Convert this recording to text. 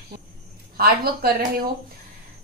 Hard work कर रहे हो।